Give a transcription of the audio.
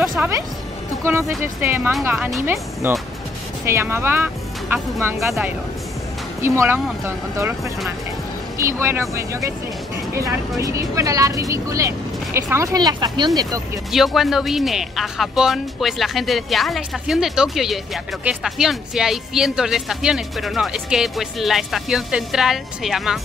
¿Lo sabes? ¿Tú conoces este manga anime? No. Se llamaba Azumanga Daioh. Y mola un montón con todos los personajes. Y bueno, pues yo qué sé, el arco iris, bueno, la ridiculez. Estamos en la estación de Tokio. Yo cuando vine a Japón, pues la gente decía, ah, la estación de Tokio. Yo decía, ¿pero qué estación? Si hay cientos de estaciones, pero no, es que pues la estación central se llama